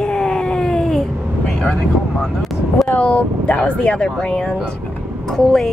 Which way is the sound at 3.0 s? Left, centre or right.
Left.